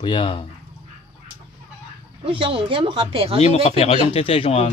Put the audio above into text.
Bây giờ. Cũng xong thế mà khó phê khó. Nhưng mà khó phê khó trong thế thế trong.